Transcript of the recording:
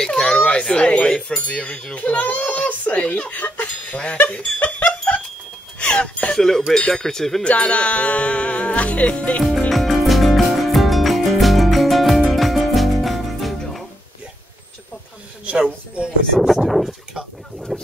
Get carried away now, away from the original plan. Classy. Classic. It's a little bit decorative, isn't it? Ta-da! Yeah. To pop underneath. So all we need to do is to cut.